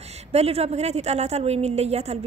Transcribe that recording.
በልጇ ምክንያት ይጠላታል ወይም ይለያታል።